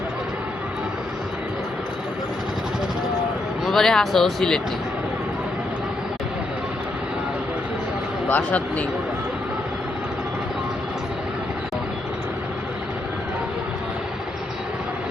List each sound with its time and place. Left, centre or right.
3.7 s speech: centre
8.3 s speech: centre